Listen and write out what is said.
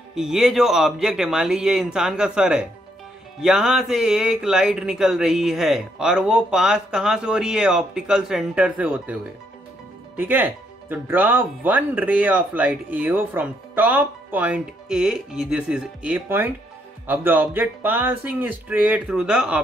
कि ये जो ऑब्जेक्ट है, मान लीजिए इंसान का सर है, यहां से एक लाइट निकल रही है और वो पास कहां से हो रही है, ऑप्टिकल सेंटर से होते हुए, ठीक है। तो draw one ray of light AO from top point A, this is A point of the object passing straight through the